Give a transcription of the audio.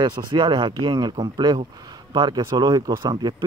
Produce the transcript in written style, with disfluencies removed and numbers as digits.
Redes sociales aquí en el complejo Parque Zoológico Sancti Spíritus.